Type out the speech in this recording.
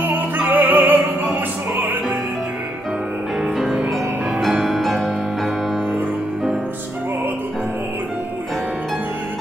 Вернусь с войны нелегкой, вернусь в родной уютный.